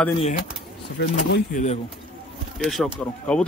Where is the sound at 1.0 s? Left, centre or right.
Left.